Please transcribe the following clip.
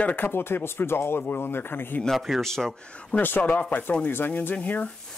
Got a couple of tablespoons of olive oil in there, kind of heating up here. So we're going to start off by throwing these onions in here.